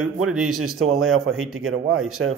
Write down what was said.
What it is, is to allow for heat to get away. So